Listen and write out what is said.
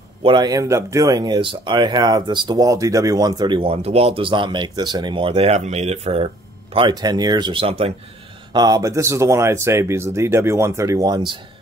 What I ended up doing is I have this DeWalt DW131. DeWalt does not make this anymore. They haven't made it for probably 10 years or something. But this is the one I had saved because the DW131s.